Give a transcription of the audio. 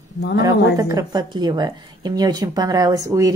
Но она Работа молодец. Кропотливая. И мне очень понравилось у